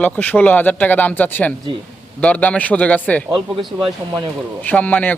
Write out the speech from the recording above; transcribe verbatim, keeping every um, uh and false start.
লক্ষ ষোলো হাজার টাকা দাম চাচ্ছেন। জি। দরদামের সুযোগ আছে? অল্প কিছু ভাই সম্মানীয় করবো। সম্মানীয়।